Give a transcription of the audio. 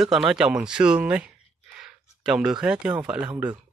Con nó trồng bằng xương ấy, trồng được hết chứ không phải là không được.